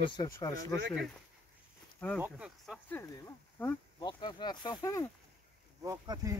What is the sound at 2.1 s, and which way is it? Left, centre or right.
Speech, centre.